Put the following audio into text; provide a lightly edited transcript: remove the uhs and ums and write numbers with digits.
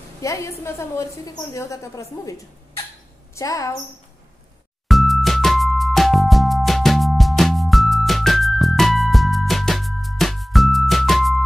E é isso, meus amores. Fiquem com Deus. Até o próximo vídeo. Tchau!